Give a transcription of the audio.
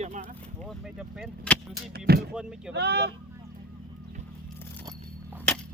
โอ้ย ไม่จำเป็น อยู่ที่ฝีมือคน ไม่เกี่ยวกับเสียม